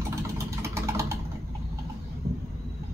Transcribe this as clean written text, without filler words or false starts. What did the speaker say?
(no speech)